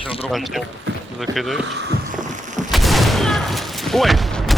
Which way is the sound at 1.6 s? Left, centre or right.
Right.